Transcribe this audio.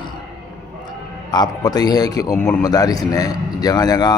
आपको पता ही है कि उम्मुल मदारिस ने जगह जगह।